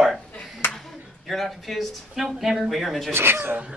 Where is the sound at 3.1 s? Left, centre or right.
Right.